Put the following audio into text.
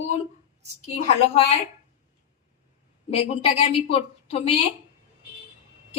কি ভালো হয়। বেগুনটাকে আমি প্রথমে।